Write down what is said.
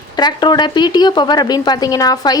டிராக்டரோட PTO power அப்படின்னு பார்த்தீங்கன்னா 5.